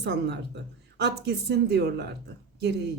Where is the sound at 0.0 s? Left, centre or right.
Right.